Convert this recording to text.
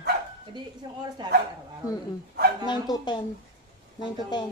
Hindi, isang oras lagi, araw-araw. 9 to 10. 9 to 10.